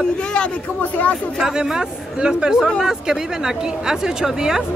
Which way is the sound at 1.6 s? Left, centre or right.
Centre.